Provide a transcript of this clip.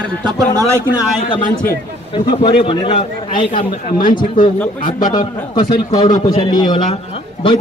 चप्पल नलाइकन आएका मान्छे दुःख पर्यो भनेर आएका मान्छेको हातबाट कसरी करोडौँ पैसा लिए होला।